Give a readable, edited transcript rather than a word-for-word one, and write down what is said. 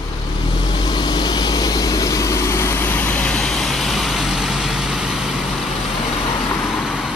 (no speech)